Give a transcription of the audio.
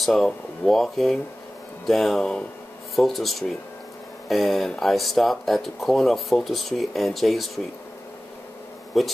Myself walking down Fulton Street, and I stopped at the corner of Fulton Street and J Street, which